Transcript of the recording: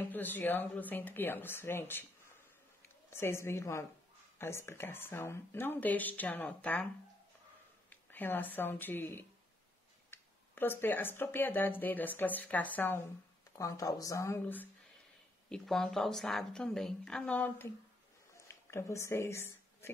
Exemplos de ângulos em triângulos. Gente, vocês viram a explicação. Não deixe de anotar a relação de as propriedades dele, as classificação quanto aos ângulos e quanto aos lados também. Anotem para vocês.